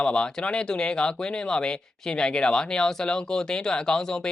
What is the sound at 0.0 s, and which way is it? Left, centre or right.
Speech, left.